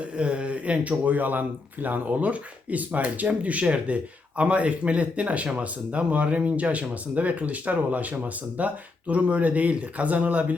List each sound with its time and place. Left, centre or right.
0.0 s speech: right